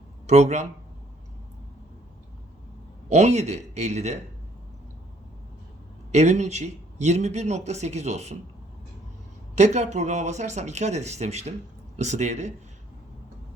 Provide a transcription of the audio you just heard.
Program 17.50'de evimin içi 21.8 olsun. Tekrar programa basarsam 2 adet istemiştim ısı değeri.